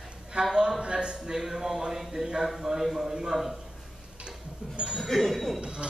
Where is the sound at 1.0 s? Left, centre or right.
Right.